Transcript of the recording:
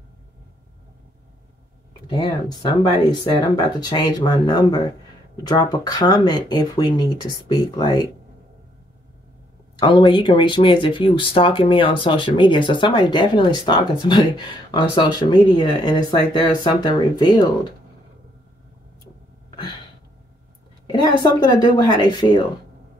Damn, somebody said, I'm about to change my number. Drop a comment if we need to speak. Like, only way you can reach me is if you stalking me on social media. So somebody definitely stalking somebody on social media, and it's like there is something revealed. It has something to do with how they feel.